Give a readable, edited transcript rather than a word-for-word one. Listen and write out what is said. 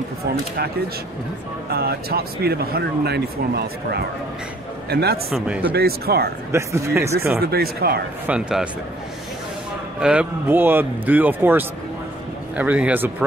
Performance package, top speed of 194 miles per hour. And that's the base car. That's the base car. This is the base car. Fantastic. Of course, everything has a price.